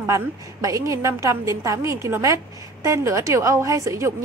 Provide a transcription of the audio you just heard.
Bắn 7.500 đến 8.000 km. Tên lửa Triều Âu hay sử dụng.